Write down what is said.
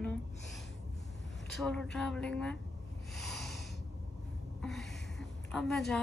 Solo travelling में। अब मैं जा।